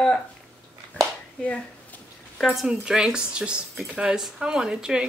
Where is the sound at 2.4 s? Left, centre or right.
Centre.